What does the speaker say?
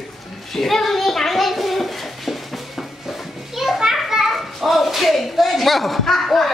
Okay, thank you. Wow.